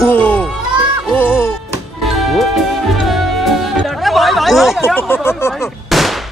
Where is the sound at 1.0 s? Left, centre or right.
Centre.